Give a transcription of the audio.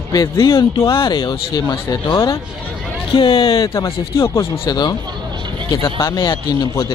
Πεδίον του Άρεος είμαστε τώρα και θα μαζευτεί ο κόσμος εδώ και θα πάμε για την.